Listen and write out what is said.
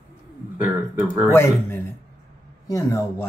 They're very good. Wait a minute. You know what?